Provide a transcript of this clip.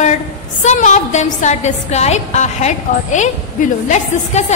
Some of them are describe a head or a below. Let's discuss.